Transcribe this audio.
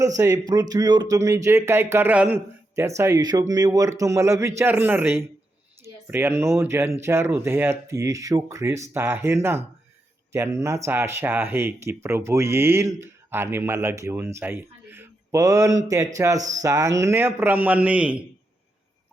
आहे, पृथ्वीवर तुम्ही जे काय कराल त्याचा हिशोब मी वर तुम्हाला विचारणार आहे. प्रियांनो, ज्यांच्या हृदयात येशू ख्रिस्त आहे ना, त्यांनाच आशा आहे की प्रभू येईल आणि मला घेऊन जाईल. पण त्याच्या सांगण्याप्रमाणे.